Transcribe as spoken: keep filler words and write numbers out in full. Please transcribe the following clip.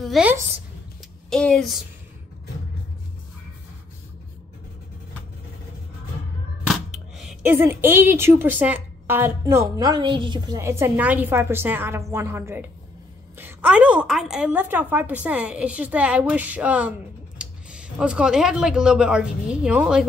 This is is an eighty-two percent, uh, no, not an eighty-two percent, it's a ninety-five percent out of one hundred. I know, I, I left out five percent. It's just that I wish, um, what's it called? It had like a little bit R G B, you know, like.